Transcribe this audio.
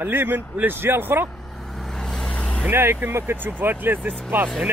اليمين ولا الجهة الأخرى. هنايا كما كتشوفوا هاد les espaces.